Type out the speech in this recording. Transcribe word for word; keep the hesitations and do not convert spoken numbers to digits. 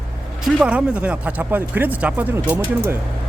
출발하면서 그냥 다 자빠져. 그래서 자빠지는 거 넘어지는 거예요.